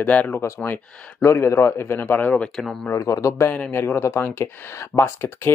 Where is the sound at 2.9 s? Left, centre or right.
Left.